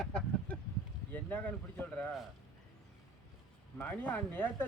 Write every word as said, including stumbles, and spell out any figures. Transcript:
என்ன கண்ணு பிடி சொல்ற? மணி நேத்த.